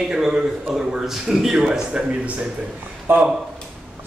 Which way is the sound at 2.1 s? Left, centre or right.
Right.